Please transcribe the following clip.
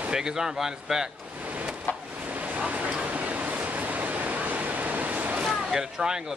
Take his arm behind his back. Get a triangle.